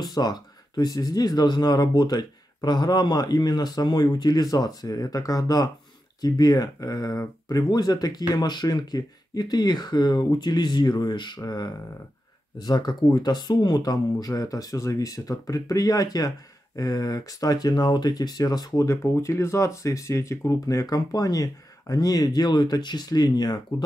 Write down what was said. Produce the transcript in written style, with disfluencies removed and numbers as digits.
Плюсах. То есть здесь должна работать программа именно самой утилизации. Это когда тебе привозят такие машинки, и ты их утилизируешь за какую-то сумму, там уже это все зависит от предприятия. Кстати, на вот эти все расходы по утилизации, все эти крупные компании, они делают отчисления, куда.